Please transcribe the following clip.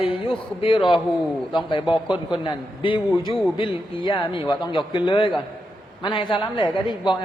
يخبره ต้องไปบอกคนคนนั้น بوجوب القيام ว่าต้องยกขึ้นเลยก่อน มันให้สลามแหละก็ดิบอก